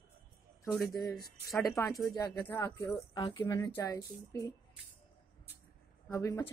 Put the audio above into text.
थोड़ी देर 5:30 बजे आ गया था, आके मैंने चाय पी। अभी मैं।